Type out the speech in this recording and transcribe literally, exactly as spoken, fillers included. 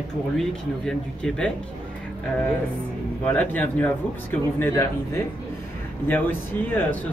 Pour lui qui nous viennent du Québec. Euh, voilà, bienvenue à vous puisque vous venez d'arriver. Il y a aussi euh, ce